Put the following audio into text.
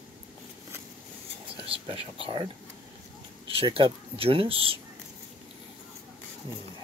It's a special card. Jakob Junis.